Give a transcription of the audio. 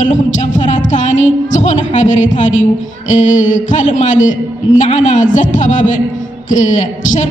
ዘለኹም ጨንፈራት ከዓኒ ዝኾነ ሓበሬታ ድዩ ካልእ ማልእ ንዓና ዘተባብዕ share።